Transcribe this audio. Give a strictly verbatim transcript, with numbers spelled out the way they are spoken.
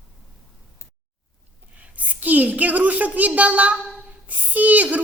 Скільки грушок віддала? Всі грушки.